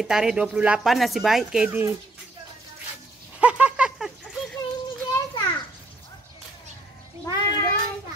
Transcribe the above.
Tarikh 28 nasib baik KD. Bye.